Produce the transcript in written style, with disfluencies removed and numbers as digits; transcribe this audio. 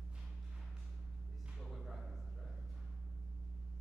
This is what we practice, right?